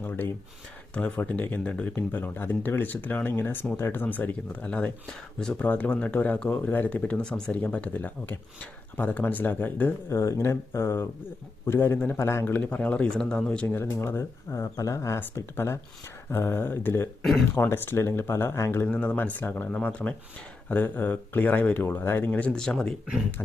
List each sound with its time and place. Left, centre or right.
0.0 s speech: left
10.1 s speech: left
12.7 s speech: centre
13.7 s speech: left
18.9 s speech: centre
22.3 s speech: centre